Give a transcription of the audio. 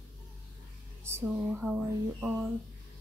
So how are you all?